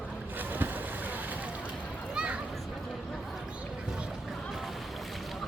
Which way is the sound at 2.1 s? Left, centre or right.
Centre.